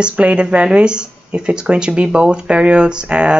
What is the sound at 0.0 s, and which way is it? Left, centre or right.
Speech, right.